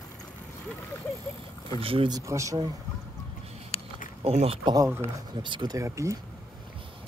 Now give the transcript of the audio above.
Fait que jeudi prochain, on en repart la psychothérapie.